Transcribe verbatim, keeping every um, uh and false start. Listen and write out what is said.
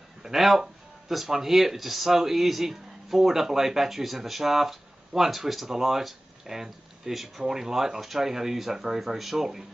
But now, this one here is just so easy. Four double A batteries in the shaft, one twist of the light, and there's your prawning light. I'll show you how to use that very, very shortly.